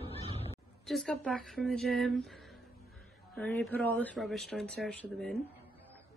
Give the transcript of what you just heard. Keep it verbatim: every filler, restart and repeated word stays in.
Just got back from the gym. I need to put all this rubbish downstairs to the bin.